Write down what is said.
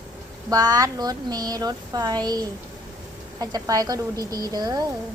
บัสรถเมล์รถไฟ ใครจะไปก็ดูดีๆเด้อ